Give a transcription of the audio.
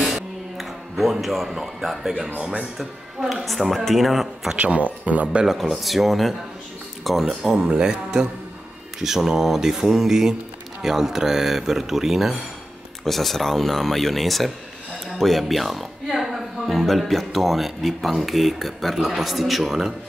Buongiorno da Vegan Moment. Stamattina facciamo una bella colazione con omelette, ci sono dei funghi e altre verdurine. Questa sarà una maionese. Poi abbiamo un bel piattone di pancake per la pasticciona.